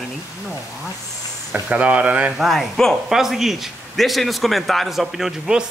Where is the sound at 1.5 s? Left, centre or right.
Right.